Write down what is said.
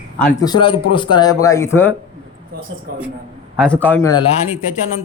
आणि तिसरा जो पुरस्कार आहे बघा इथं. असंच काव्य मिळालं. असं काव्य मिळालं आणि त्याच्यानंतर.